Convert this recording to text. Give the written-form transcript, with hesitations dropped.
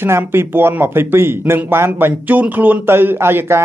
ឆ្នាំ2022 និងបានបញ្ជូនខ្លួនទៅអយ្យកា